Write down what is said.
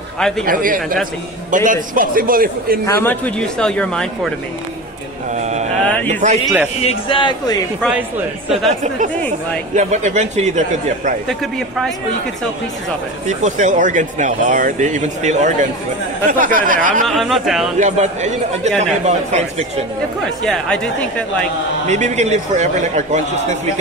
I think that would be fantastic. But that's possible if in How much would you sell your mind for to me? Priceless. Exactly, priceless. So that's the thing. Like, yeah, but eventually there could be a price. There could be a price, or you could sell pieces of it. People sell organs now, or they even steal organs. Let's not go there. I'm not down. Yeah, but you know, I'm just talking about science fiction. Of course, yeah. I do think that, like, maybe we can live forever, like our consciousness, we